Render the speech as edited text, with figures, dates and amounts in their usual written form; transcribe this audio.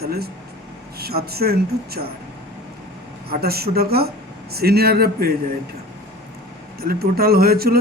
তাহলে 700 ইন্টু 4, 2800 টাকা সিনিয়ররা পেয়ে যায় এটা। তাহলে টোটাল হয়েছিল।